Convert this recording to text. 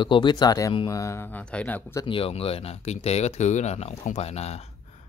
Covid ra thì em thấy là cũng rất nhiều người là kinh tế các thứ là nó cũng không phải là.